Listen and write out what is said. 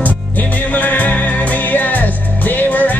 In them limey eyes, they were.